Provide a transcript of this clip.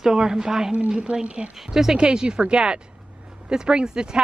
Store and buy him a new blanket. Just in case you forget, this brings the